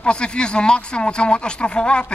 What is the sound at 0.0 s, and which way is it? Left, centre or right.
Speech, centre.